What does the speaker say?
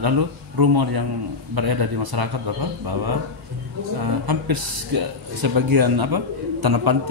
Lalu rumor yang beredar di masyarakat Bapak bahwa hampir sebagian tanah pantai.